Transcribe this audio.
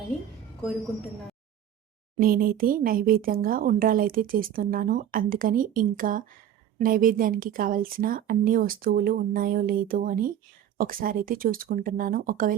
కోరుకుంటున్నాను. నేనైతే నైవేద్యంగా ఉండ్రాలైతే చేస్తున్నాను. అందుకని ఇంకా నైవేద్యానికి కావాల్సిన అన్ని వస్తువులు ఉన్నాయో లేదో అని ఒకసారి అయితే చూసుకుంటున్నాను. ఒకవేళ.